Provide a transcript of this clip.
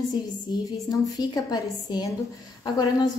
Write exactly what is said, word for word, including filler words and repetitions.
Invisíveis, não fica aparecendo. Agora, nós